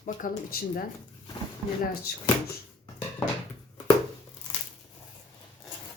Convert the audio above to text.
Bakalım içinden neler çıkıyor.